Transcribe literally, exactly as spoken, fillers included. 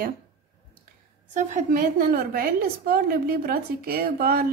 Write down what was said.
صفحة مية اتنين وأربعين، les sports les plus pratiqués par.